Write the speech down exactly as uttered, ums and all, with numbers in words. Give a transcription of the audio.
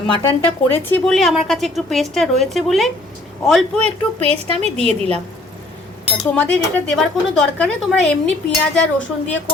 মাটনটা করেছি বলে আমার কাছে একটু পেস্টটা রয়েছে বলে অল্প একটু পেস্ট আমি দিয়ে দিলাম। তা তোমাদের এটা দেওয়ার কোনো দরকার নেই, তোমরা এমনি পেঁয়াজ আর রসুন দিয়ে।